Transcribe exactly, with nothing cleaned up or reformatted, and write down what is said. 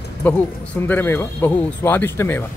बहु सुन्दरमेव, बहु स्वादिष्टमेव।